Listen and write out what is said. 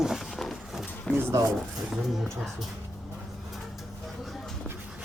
Nie zdało egzaminu czasu.